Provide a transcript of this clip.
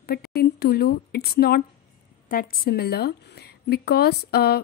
But in Tulu, it's not that similar because